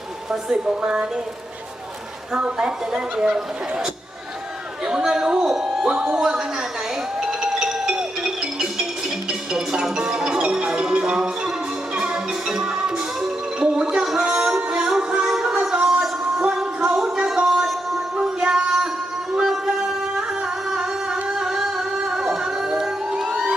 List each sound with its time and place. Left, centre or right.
0.3 s music: centre
2.3 s music: centre
4.9 s music: centre
13.9 s a sound: centre
14.3 s music: centre
17.3 s a sound: centre
18.4 s music: centre
19.3 s singing: centre
22.8 s crowd: centre